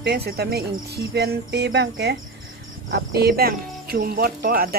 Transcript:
Pe setame ingthi pen pe abang ke, ape abang chumbotpo,